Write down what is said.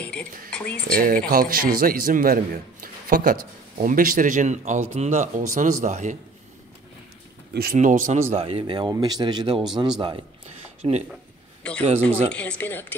Kalkışınıza izin vermiyor. Fakat 15 derecenin altında olsanız dahi, üstünde olsanız dahi veya 15 derecede olsanız dahi. Şimdi cihazımıza